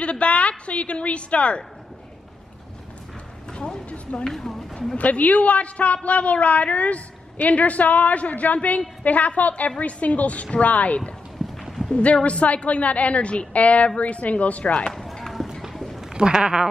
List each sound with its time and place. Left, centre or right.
0.0 s a woman's voice: left
3.5 s a sound: centre
4.3 s a woman's voice: centre
4.9 s a woman's voice: left
11.4 s clip-clop: centre
11.9 s a woman's voice: left
14.9 s run: centre
15.7 s a sound: centre
16.1 s a woman's voice: right